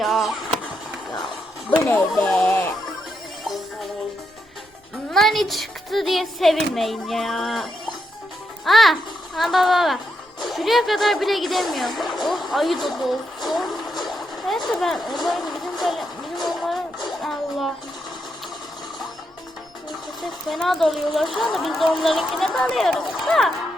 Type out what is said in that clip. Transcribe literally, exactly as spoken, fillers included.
Ya. Ya bu ne be? Nani çıktı diye sevinmeyin ya. Ha, ha baba baba. Şuraya kadar bile gidemiyorum. Oh, ayı da dolsun. Neyse, ben onların bizim kale, bizim onların Allah. Neyse, fena dalıyorlar şu anda, biz de onlarınkine dalıyoruz. Ha.